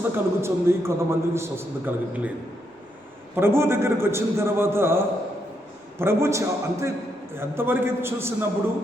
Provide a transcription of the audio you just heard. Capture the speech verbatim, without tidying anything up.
కలుగుతుంది, కొంతమందికి స్వస్థత కలగట్లేదు. ప్రభు దగ్గరికి వచ్చిన తర్వాత ప్రభు చ- అంటే ఎంతవరకు చూసినప్పుడు.